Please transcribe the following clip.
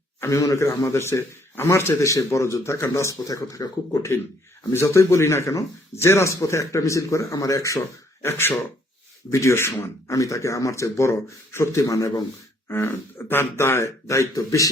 আমি মনে করি আমার চাইতে সে বড় যোদ্ধা, কারণ রাজপথে এখন থাকা খুব কঠিন। আমি যতই বলি না কেন, যে রাজপথে একটা মিছিল করে আমার 100 ভিডিওর সমান। আমি তাকে আমার চেয়ে বড় শক্তিমান এবং তার দায়িত্ব বেশি।